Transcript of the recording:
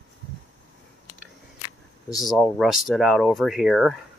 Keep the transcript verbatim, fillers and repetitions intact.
This is all rusted out over here.